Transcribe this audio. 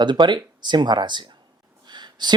తదుపరి సింహరాశి.